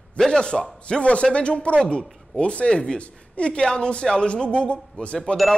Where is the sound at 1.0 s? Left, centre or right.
Left.